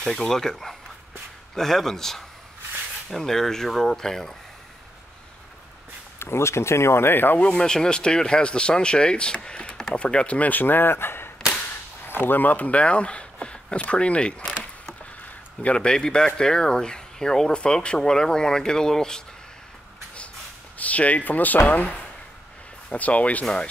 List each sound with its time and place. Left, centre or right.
0.2 s speech: centre
6.1 s speech: left
7.5 s speech: centre
15.6 s speech: centre
20.7 s speech: left